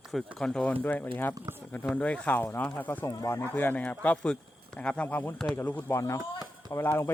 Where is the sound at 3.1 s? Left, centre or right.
Left.